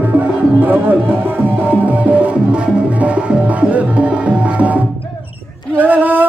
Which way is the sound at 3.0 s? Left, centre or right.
Centre.